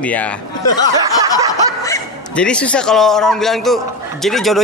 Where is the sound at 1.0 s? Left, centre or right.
Centre.